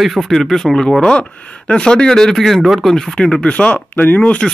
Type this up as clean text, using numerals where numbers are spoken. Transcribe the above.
550 rupees உங்களுக்கு வரும். தென் certificate verification டோட் கொஞ்சம் 15 ருபீஸும். தென் யூனிவர்சிட்டி.